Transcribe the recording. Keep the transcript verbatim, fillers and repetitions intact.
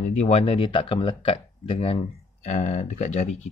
Jadi warna dia tak akan melekat dengan uh, dekat jari kita.